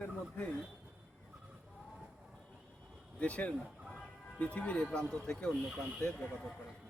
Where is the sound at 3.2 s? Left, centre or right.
Left.